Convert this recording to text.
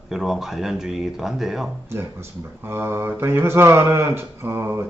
이러한 관련주이기도 한데요. 네, 맞습니다. 일단 이 회사는